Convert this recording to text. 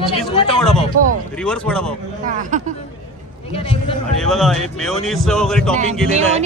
चीज उलटा वडापाव, रिव्हर्स वडापाव. आणि हे बघा, हे मेयोनीज वगैरे टॉपिंग केलेलं आहे.